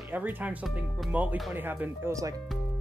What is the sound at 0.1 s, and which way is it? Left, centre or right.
Speech, right.